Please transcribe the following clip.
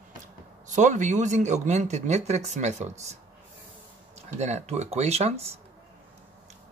Solve using augmented matrix methods. عندنا two equations.